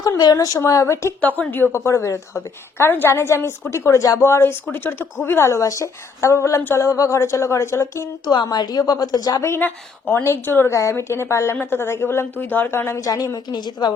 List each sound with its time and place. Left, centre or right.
0.3 s a woman's voice: left
1.4 s a woman's voice: left
8.2 s a woman's voice: left
9.5 s a woman's voice: left
13.0 s a woman's voice: left
13.5 s a woman's voice: left